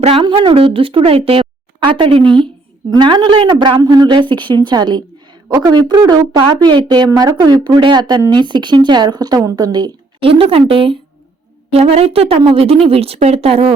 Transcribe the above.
బ్రాహ్మణుడు దుష్టుడైతే అతడిని జ్ఞానులైన బ్రాహ్మణులే శిక్షించాలి. ఒక విప్రుడు పాపి అయితే మరొక విప్రుడే అతన్ని శిక్షించే అర్హత ఉంటుంది. ఎందుకంటే ఎవరైతే తమ విధిని విడిచిపెడతారో.